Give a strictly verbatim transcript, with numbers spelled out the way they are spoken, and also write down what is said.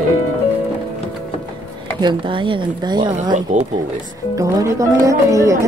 Gần tới rồi, gần tới rồi. Trời ơi, đây có mấy cái cây rồi.